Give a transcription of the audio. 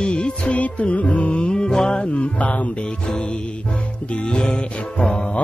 喙唇不愿放袂记你的。